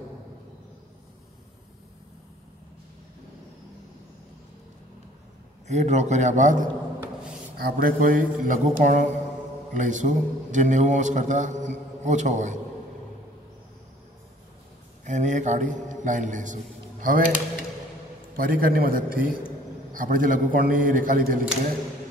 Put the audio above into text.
એ draw કર્યા બાદ આપણે કોઈ લઘુકોણ લઈશું જે 90 અંશ કરતાં ઓછો હોય, એની એક આડી લાઈન લઈશું. હવે પરિકરની મદદથી આપણે જે લઘુકોણની રેખા લીધેલી છે.